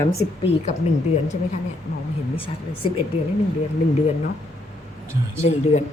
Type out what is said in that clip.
30 ปีกับ 1 เดือนใช่ไหมคะเนี่ยมองเห็นไม่ชัดเลย 11 เดือนหรือ1 เดือน 1 เดือนเนาะ ใช่ 1 เดือน